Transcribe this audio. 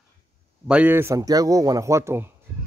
Valle de Santiago, Guanajuato.